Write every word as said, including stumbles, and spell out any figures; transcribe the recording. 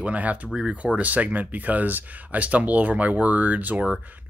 When I have to re-record a segment because I stumble over my words or